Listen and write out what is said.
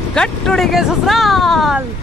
गट्टुड़ी के ससुराल।